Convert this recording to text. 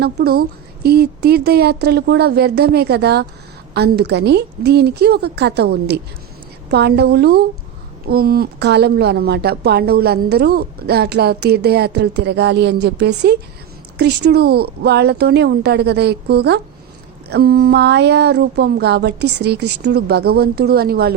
అన్నప్పుడు ఈ తీర్థయాత్రలు కూడా వ్యర్థమే కదా. అందుకని దీనికి ఒక కథ ఉంది. పాండవులు కాలంలో అనమాట, పాండవులు అందరూ అట్లా తీర్థయాత్రలు తిరగాలి అని చెప్పేసి కృష్ణుడు వాళ్ళతోనే ఉంటాడు కదా ఎక్కువగా. మాయా రూపం కాబట్టి శ్రీకృష్ణుడు భగవంతుడు అని వాళ్ళు.